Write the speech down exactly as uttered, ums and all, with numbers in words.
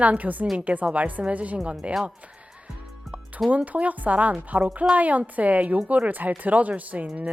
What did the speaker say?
교수님께서 말씀해 주신 건데요. 좋은 통역사란 바로 클라이언트의 요구를 잘 들어줄 수 있는.